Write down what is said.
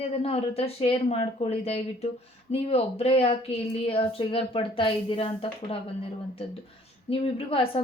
ಅದನ್ನು ಅವ್ರ ಹತ್ರ ಶೇರ್ ಮಾಡ್ಕೊಳ್ಳಿ ದಯವಿಟ್ಟು. ನೀವು ಒಬ್ಬರೇ ಯಾಕೆ ಇಲ್ಲಿ ಟ್ರಿಗರ್ ಪಡ್ತಾ ಇದ್ದೀರಾ ಅಂತ ಕೂಡ ಬಂದಿರುವಂಥದ್ದು. ನಿಮ್ಮಿಬ್ರಿಗೂ.